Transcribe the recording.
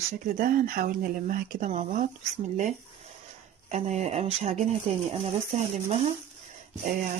بالشكل ده. هنحاول نلمها كده مع بعض. بسم الله. أنا مش هعجنها تاني، أنا بس هلمها.